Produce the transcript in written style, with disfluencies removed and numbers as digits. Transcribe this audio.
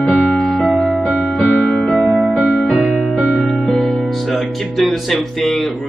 So keep doing the same thing.